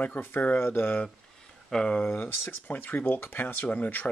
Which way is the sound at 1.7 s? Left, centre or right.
Centre.